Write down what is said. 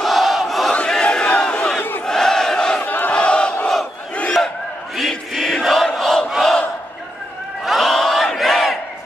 İktidar halka. Darbe.